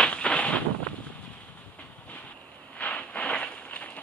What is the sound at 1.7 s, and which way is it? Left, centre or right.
Train, centre.